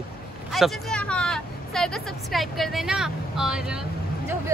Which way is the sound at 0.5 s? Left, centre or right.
Centre.